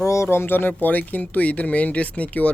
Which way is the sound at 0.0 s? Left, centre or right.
Left.